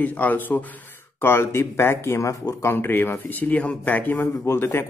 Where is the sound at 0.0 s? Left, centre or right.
Left.